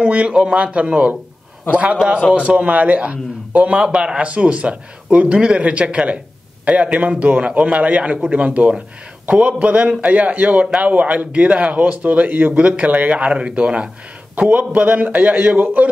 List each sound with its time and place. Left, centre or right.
0.0 s speech: right
2.0 s a man's voice: centre
2.3 s a man's voice: right